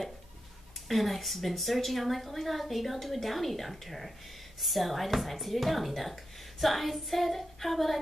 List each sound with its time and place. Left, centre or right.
0.8 s a woman's voice: centre